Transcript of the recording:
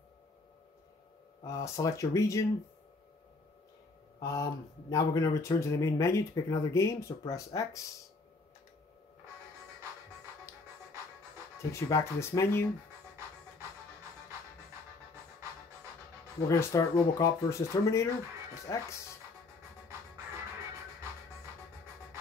Select your region. Now we're going to return to the main menu to pick another game, so press X. Takes you back to this menu. We're going to start RoboCop versus Terminator. Press X.